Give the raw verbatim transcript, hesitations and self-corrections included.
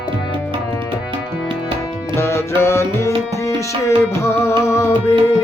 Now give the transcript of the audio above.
না জানি কিসে ভাবে।